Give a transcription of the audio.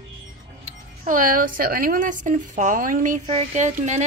Hello, so anyone that's been following me for a good minute